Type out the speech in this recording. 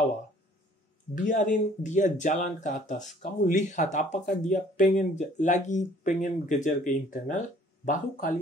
Biarin dia jalan ke atas. Kamu lihat apakah dia pengen lagi pengen kejar ke internal, baru kalian.